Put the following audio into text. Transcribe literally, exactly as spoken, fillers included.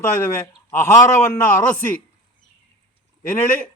ಇದ್ದಾವೆ. ಆಹಾರವನ್ನು ಅರಸಿ, ಏನು ಹೇಳಿ.